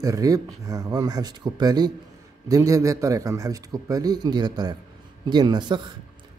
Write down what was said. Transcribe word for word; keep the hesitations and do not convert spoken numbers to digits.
ال R I B. ها هو ما حبش تكوبالي، ندير بهذه الطريقة، ما حبش تكوبالي ندير الطريقة، ندير نسخ.